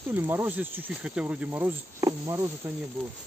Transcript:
То ли морозец чуть-чуть, хотя вроде мороза-то не было.